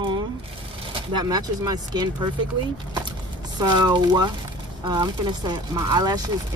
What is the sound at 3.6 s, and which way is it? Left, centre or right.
Speech, centre.